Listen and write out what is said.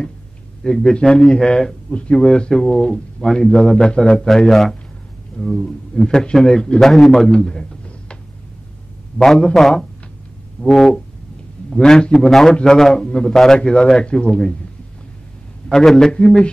एक बेचैनी है, उसकी वजह से वो पानी ज़्यादा बहता रहता है या इन्फेक्शन एक ज़ाहिरी मौजूद है। बाज़ दफ़ा वो ग्लैंड्स की बनावट ज़्यादा, मैं बता रहा कि ज़्यादा एक्टिव हो गई है। अगर लैक्रिमेशन।